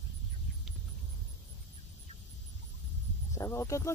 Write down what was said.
Several good